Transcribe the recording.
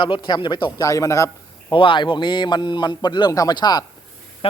รถแคมอย่าไปตกใจมันนะครับ เพราะว่าไอ้พวกนี้มันเป็นเรื่องธรรมชาติ